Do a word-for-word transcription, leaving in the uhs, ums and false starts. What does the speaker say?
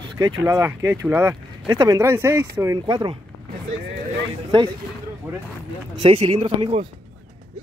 Qué chulada, qué chulada. ¿Esta vendrá en seis o en cuatro? Seis. Seis cilindros, amigos.